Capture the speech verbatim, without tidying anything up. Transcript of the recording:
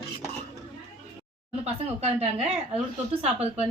வந்து பசங்க உட்காந்துட்டாங்க. அதோட தொட்டு சாப்பிட்றதுக்கு வந்து.